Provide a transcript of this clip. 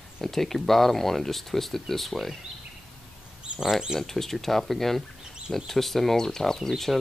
And take your bottom one and just twist it this way. Alright, and then twist your top again, and then twist them over top of each other.